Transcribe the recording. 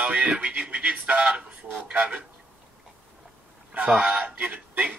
yeah, we did start it before COVID. Fuck. Did its thing.